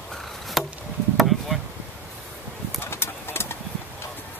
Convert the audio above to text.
Attaboy.